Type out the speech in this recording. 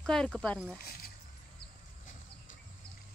இருக்கு பாருங்க.